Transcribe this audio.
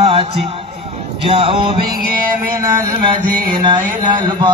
جاءوا به من المدينة إلى البصرة.